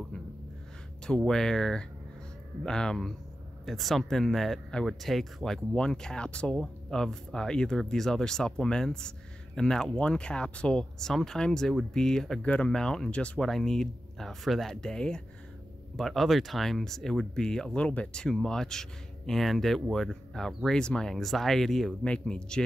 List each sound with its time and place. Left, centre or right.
1.0 s speech: centre
12.4 s speech: centre
13.5 s speech: centre
14.8 s speech: centre
16.0 s speech: centre
22.0 s speech: centre